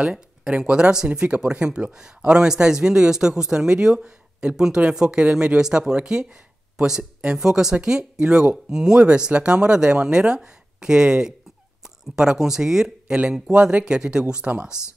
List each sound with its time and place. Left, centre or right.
0.0 s speech: centre